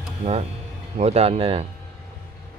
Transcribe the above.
Đó, mũi tên đây nè.